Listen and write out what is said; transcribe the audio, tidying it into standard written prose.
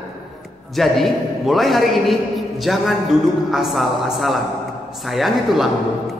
Jadi, mulai hari ini jangan duduk asal-asalan. Sayangi tulangmu.